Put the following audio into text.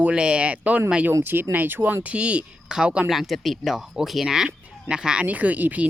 แลต้นมะยงชิดในช่วงที่เขากำลังจะติดดอกโอเคนะนะคะ อันนี้คือ EP